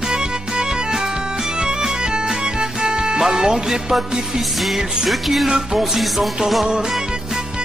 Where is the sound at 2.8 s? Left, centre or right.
Right.